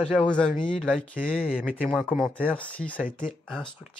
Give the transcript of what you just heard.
À vos amis, likez et mettez-moi un commentaire si ça a été instructif.